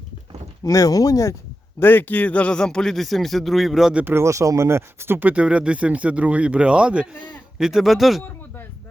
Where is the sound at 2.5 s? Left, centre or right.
Centre.